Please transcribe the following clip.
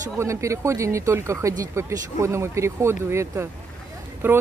Пешеходном переходе, не только ходить по пешеходному переходу, это просто.